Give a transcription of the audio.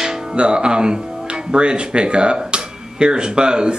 the bridge pickup. Here's both.